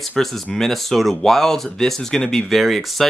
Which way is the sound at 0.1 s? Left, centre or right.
Centre.